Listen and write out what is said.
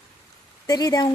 தெரியுதா?